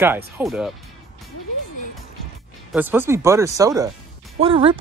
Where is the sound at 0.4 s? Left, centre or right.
Centre.